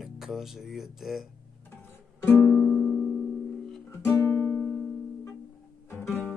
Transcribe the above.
Cause of your death.